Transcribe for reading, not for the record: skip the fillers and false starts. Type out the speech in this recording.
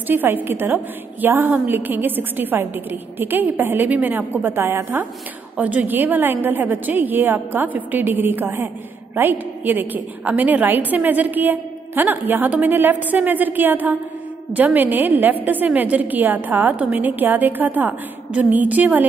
65 की तरफ, यहाँ हम लिखेंगे 65 डिग्री, ठीक है। ये पहले भी मैंने आपको बताया था। और जो ये वाला एंगल है बच्चे, ये आपका 50 डिग्री का है, राइट। ये देखिए, अब मैंने राइट से मेजर किया है, है ना, यहाँ तो मैंने लेफ्ट से मेजर किया था। जब मैंने लेफ्ट से मेजर किया था तो मैंने क्या देखा था, जो नीचे वाले